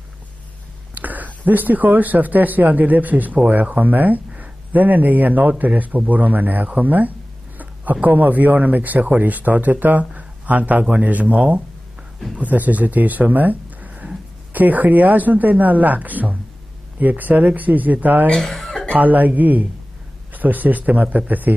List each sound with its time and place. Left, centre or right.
0.9 s a man's voice: right
18.3 s a sound: centre
18.9 s a man's voice: right